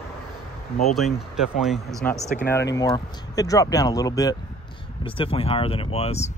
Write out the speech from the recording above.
Molding definitely is not sticking out anymore. It dropped down a little bit, but it's definitely higher than it was.